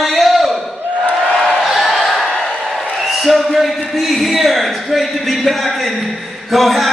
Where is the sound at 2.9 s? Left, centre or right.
Centre.